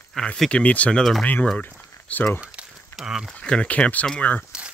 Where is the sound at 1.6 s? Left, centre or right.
Left.